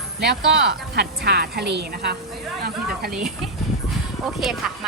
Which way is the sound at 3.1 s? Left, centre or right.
Centre.